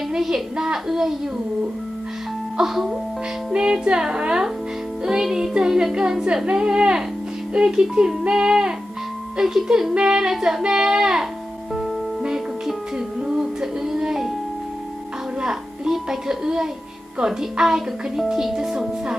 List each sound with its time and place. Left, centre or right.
0.1 s a woman's voice: centre
2.5 s music: centre
3.5 s speech: centre
5.0 s music: centre
6.4 s speech: centre
13.3 s music: centre
15.4 s a child's voice: centre